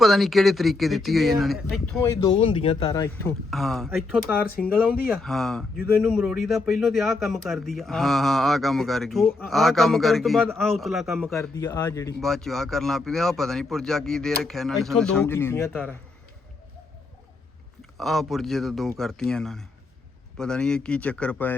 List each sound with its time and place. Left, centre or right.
0.0 s speech: centre
2.2 s speech: centre
3.5 s speech: centre
17.9 s speech: centre